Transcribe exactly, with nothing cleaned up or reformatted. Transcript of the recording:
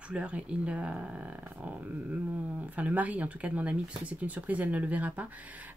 Couleur. Il, euh, mon, enfin le mari en tout cas de mon amie, puisque c'est une surprise, elle ne le verra pas,